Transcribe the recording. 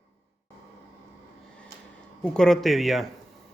Укоротив я.